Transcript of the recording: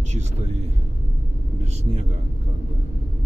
Чисто и без снега, как бы.